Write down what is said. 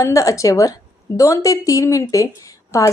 मंद आचेवर 2 ते 3 मिनिटे.